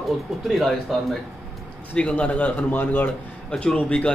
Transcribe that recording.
उत्तरी राजस्थान में श्रीगंगानगर, हनुमानगढ़, चुरू,